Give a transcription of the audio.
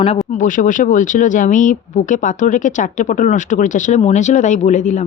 বসে বসে বলছিল যে আমি বুকে পাথর রেখে 4টে পটল নষ্ট করেছি, আসলে মনে ছিল তাই বলে দিলাম।